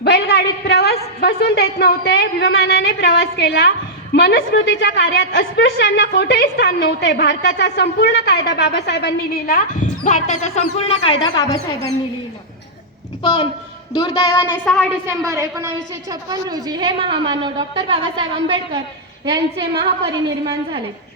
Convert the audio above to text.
बैलगाडीत प्रवास बसून देत नव्हते, विमानाने प्रवास केला. मनुस्मृतीच्या कार्यात अस्पृश्यांना कोठेही स्थान नव्हते. भारताचा संपूर्ण कायदा बाबासाहेबांनी लिहिला. भारताचा संपूर्ण कायदा बाबासाहेबांनी लिहिला. पण दुर्दैवाने 6 डिसेंबर 1956 रोजी हे महामानव डॉक्टर बाबासाहेब आंबेडकर यांचे महापरिनिर्वाण झाले.